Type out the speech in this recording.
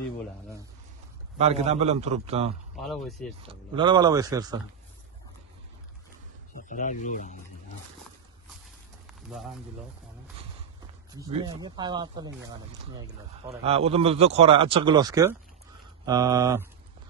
Bo'ladi. Bargidan bilinib turibdi. Воловой сердце bular. Ular воловой сердце. Qarab yuraveramiz. Bular ham gilos mana. Вишня ga payvand qilingan mana вишня gilos. Qora. Ha, o'zimizda qora achchiq gilosga.